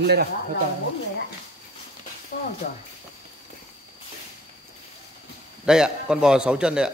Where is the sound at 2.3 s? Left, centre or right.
Left.